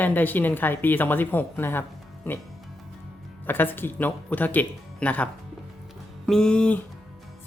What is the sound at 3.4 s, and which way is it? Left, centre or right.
Speech, centre.